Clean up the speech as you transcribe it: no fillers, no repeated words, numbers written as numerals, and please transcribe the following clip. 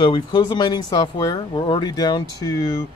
So we've closed the mining software. We're already down to